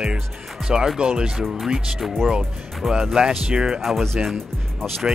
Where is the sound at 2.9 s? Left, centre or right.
Centre.